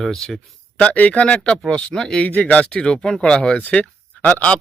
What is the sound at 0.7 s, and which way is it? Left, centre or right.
Speech, left.